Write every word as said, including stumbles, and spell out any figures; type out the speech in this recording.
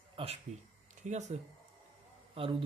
আসবি, ঠিক আছে? আর।